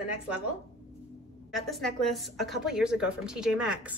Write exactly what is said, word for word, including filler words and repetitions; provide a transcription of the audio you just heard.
The next level. Got this necklace a couple years ago from T J Maxx.